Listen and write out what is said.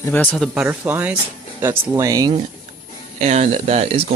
And we also have the butterflies that's laying, and that is going.